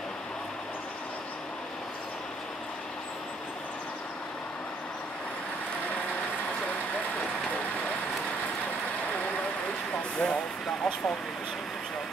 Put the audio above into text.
De asfalt in de ziet of zo.